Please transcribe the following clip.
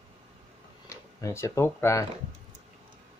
Mình sẽ tuốt ra.